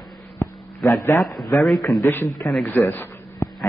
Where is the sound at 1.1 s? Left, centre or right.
Left.